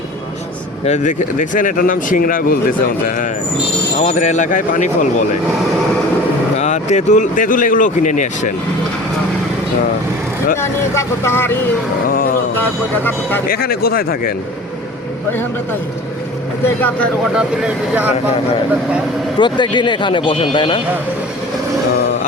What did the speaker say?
দেখছেন, এটার নাম সিংড়া বলতেছে আমাদের। হ্যাঁ, আমাদের এলাকায় পানি ফল বলে। আর তেঁতুল, তেঁতুল এগুলো কিনে নিয়ে আসছেন? হ্যাঁ। ও। এখানে কোথায় থাকেন? প্রত্যেক দিন এখানে বসেন, তাই না?